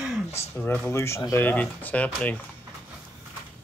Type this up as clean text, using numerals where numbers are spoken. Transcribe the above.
It's the revolution, baby. It's happening.